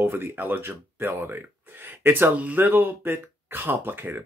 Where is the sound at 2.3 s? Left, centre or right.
Right.